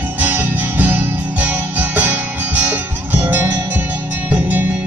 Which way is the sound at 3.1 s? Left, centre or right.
Right.